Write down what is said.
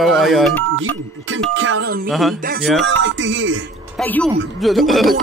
You can count on me. That's what I like to hear. Hey, human.